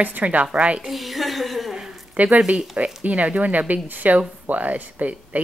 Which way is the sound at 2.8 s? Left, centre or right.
Right.